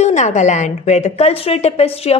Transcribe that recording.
To Nagaland, where the cultural tapestry of